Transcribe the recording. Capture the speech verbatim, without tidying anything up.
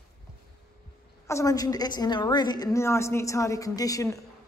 As I mentioned, it's in a really nice, neat, tidy condition.